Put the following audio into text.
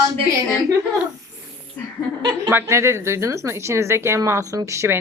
Benim. Bak ne dedi, duydunuz mu? İçinizdeki en masum kişi benim.